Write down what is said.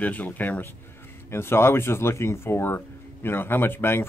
Digital cameras. And so I was just looking for, you know, how much bang